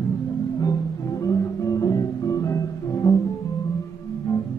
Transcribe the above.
(no speech)